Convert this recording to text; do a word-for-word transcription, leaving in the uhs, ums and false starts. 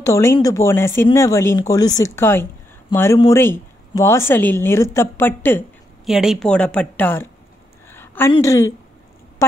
தொலைந்து போன சின்னவளின் கொலுசுக்காய் மறுமுறை வாசலில் நிறுத்தப்பட்டு எடை போடப்பட்டார். அன்று.